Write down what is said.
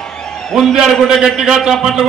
ఉంది అనుకుంటే గట్టిగా చప్పట్లు.